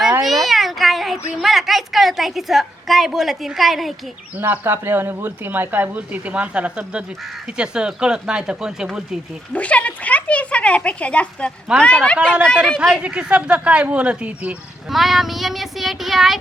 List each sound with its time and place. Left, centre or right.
0.3 s a sound: centre
1.4 s a woman's voice: centre
4.4 s speech: right; by 9.0 s centre
9.5 s speech: centre
12.7 s a woman's voice: centre
14.8 s a woman's voice: centre